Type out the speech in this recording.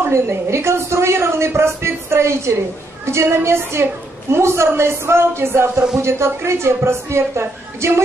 Реконструированный проспект Строителей, где на месте мусорной свалки завтра будет открытие проспекта, где мы